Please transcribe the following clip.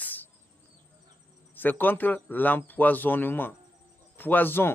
C'est contre l'empoisonnement. Poison.